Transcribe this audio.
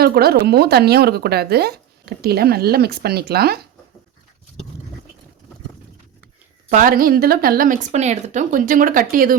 கூட ரொம்பவும் தண்ணியாகவும் இருக்கக்கூடாது. கட்டியில் நல்லா மிக்ஸ் பண்ணிக்கலாம். பாருங்கள், இந்தளவுக்கு நல்லா மிக்ஸ் பண்ணி எடுத்துட்டோம். கொஞ்சம் கூட கட்டி எதுவும்.